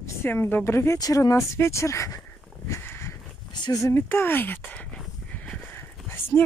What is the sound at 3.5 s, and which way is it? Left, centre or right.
Speech, left.